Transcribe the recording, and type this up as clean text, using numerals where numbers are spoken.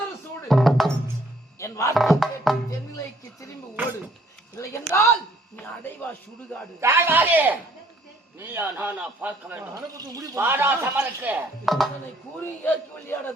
சூடு. என் வார்த்தை கேட்டு தென்னிலைக்கு திரும்பி ஓடு. இல்லை என்றால் நீ அடைவா சுடுகாடு. நீயா நானா பார்க்க வேண்டும். வாடா சமருக்கு. இதனை கூறி ஏற்க விளையாட.